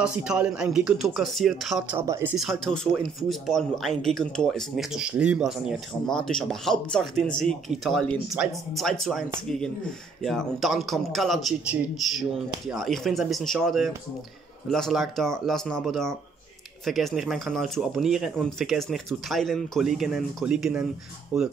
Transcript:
Dass Italien ein Gegentor kassiert hat, aber es ist halt so in Fußball, nur ein Gegentor ist nicht so schlimm, also nicht dramatisch, aber Hauptsache den Sieg Italien 2:1 gegen, ja, und dann kommt Kalajdzic und ja, ich finde es ein bisschen schade. Lass ein Like da, lass ein Abo da, vergesst nicht, meinen Kanal zu abonnieren und vergesst nicht zu teilen, Kolleginnen, Kolleginnen oder